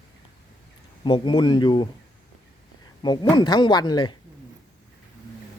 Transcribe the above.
หมกมุ่นอยู่ หมกมุ่นทั้งวันเลย